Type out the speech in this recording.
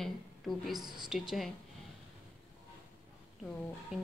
2 piece stitch है। तो इन।